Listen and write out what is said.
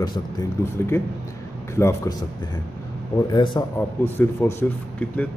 कर सकते हैं, एक दूसरे के खिलाफ कर सकते हैं। और ऐसा आपको सिर्फ और सिर्फ कितने?